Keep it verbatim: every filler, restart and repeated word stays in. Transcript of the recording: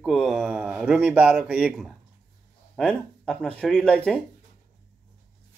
को रोमी बाह्रको एकमा होइन, आफ्नो शरीरलाई चाहिँ।